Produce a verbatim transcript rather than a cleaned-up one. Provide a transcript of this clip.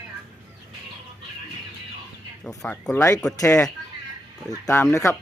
ก็ฝากกดไลค์กดแชร์ กดติดตามนะครับ